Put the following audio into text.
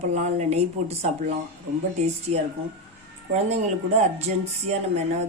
சாப்பிட்லாம், இல்லை நெய் போட்டு சாப்பிட்லாம். ரொம்ப டேஸ்டியாக இருக்கும். குழந்தைங்களுக்கு கூட அர்ஜென்சியாக நம்ம என்ன.